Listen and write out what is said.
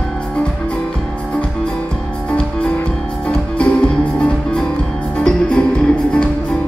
(no speech)